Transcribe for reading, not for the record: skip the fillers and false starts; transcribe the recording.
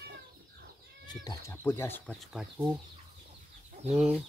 Sudah cabut ya sobat-sobatku. Ini.